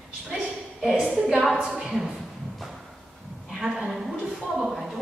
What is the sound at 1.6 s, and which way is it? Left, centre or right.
Speech, centre.